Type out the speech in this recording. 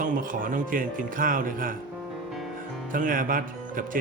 ต้องมาขอน้องเจนกินข้าวเลยค่ะ ทั้งแอร์บัสกับเจ